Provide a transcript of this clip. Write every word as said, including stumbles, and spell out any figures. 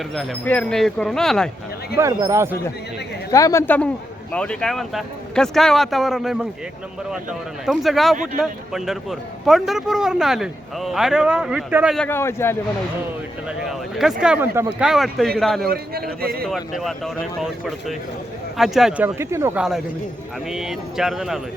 पेरण्या हे करून आलाय. बर बर, असू द्या. काय म्हणता मग? माऊली, काय म्हणता? कस काय वातावरण आहे मग? एक नंबर वातावरण आहे. तुमचं गाव कुठलं? पंढरपूर. पंढरपूरवरून आले? हो. अरे वा, विठ्ठलाच्या गावाचे आले म्हणायचे. हो, विठ्ठलाच्या गावाच्या. कस काय म्हणता मग, काय वाटतं इकडे आल्यावर? इकडे मस्त वाटतंय वातावरण आहे, पाऊस पडतोय. अच्छा अच्छा, मग किती लोक आलाय तुम्ही? आम्ही चार जण आलोय.